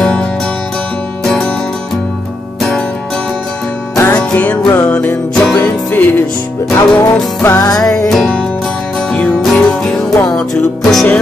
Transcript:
I can run and jump and fish, but I won't fight you if you want to push and